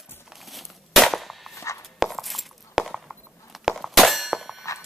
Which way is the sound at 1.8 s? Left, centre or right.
Centre.